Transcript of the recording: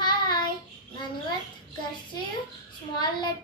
Hi, ನಾನಿವತ್ತು cursive small.